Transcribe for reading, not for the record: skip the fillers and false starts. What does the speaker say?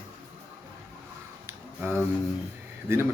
Di naman.